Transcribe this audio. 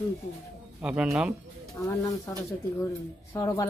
আপনার নাম? আমার নাম সরস্বতী ঘড়ুই, সরবালা।